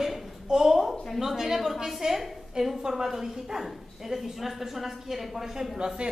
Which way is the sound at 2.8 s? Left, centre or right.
Centre.